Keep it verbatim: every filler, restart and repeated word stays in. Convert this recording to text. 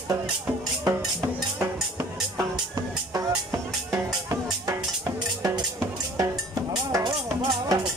Abajo, abajo, abajo, abajo.